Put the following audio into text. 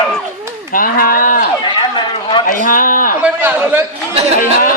ห้าห้า ไอห้า ไม่ปากเลย ไอห้า